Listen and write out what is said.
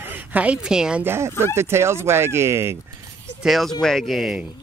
Hi, Panda. Look, the tail's wagging. Tail's wagging.